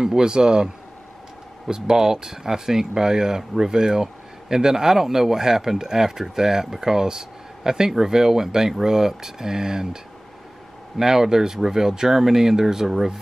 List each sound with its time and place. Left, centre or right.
0.0 s speech: right
1.7 s speech: centre
11.0 s speech: centre